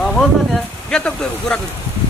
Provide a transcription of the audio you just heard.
बोल तात्या. घेतो का तू गुराकडे?